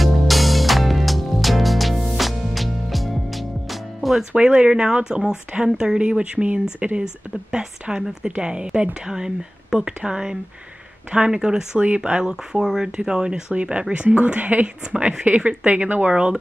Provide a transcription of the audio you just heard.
Well, it's way later now. It's almost 10:30, which means it is the best time of the day. Bedtime, book time, time to go to sleep. I look forward to going to sleep every single day. It's my favorite thing in the world.